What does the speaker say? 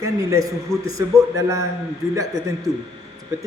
Nilai suhu tersebut dalam julat tertentu. Seperti